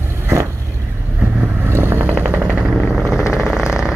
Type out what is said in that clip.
(no speech)